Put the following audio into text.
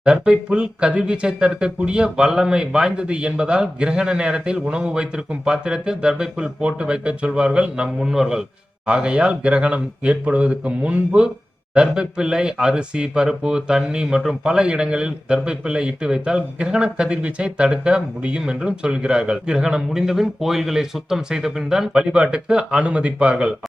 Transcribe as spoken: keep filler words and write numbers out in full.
தர்பை புல் கதிர்வீச்சை தடுக்கக்கூடிய வல்லமை வாய்ந்தது என்பதால் கிரகண நேரத்தில் உணவு வைத்திருக்கும் பாத்திரத்தில் தர்பை புல் போட்டு வைக்கச் சொல்வார்கள் நம் முன்னோர்கள். ஆகையால் கிரகணம் ஏற்படுவதற்கு முன்பு தர்பைப்பிள்ளை அரிசி, பருப்பு, தண்ணி மற்றும் பல இடங்களில் தர்பைப்பிள்ளை இட்டு வைத்தால் கிரகண கதிர்வீச்சை தடுக்க முடியும் என்றும் சொல்கிறார்கள். கிரகணம் முடிந்தபின் கோயில்களை சுத்தம் செய்த பின் தான் வழிபாட்டுக்கு அனுமதிப்பார்கள்.